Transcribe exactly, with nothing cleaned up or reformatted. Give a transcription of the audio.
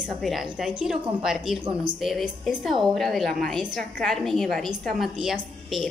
Peralta y quiero compartir con ustedes esta obra de la maestra Carmen Evarista Matías Pérez.